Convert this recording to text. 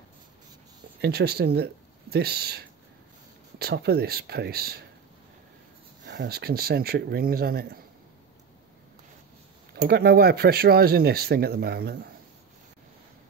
Interesting that this top of this piece has concentric rings on it. I've got no way of pressurising this thing at the moment.